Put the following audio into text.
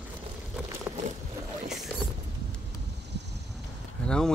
Nice.